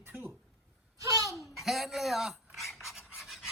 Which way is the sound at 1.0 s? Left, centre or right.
Right.